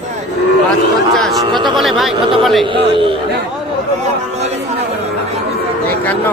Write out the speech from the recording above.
5.50। কত বলে ভাই, কত বলে? 51।